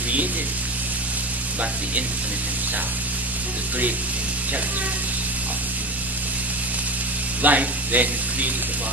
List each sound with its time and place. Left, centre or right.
7.4 s speech: right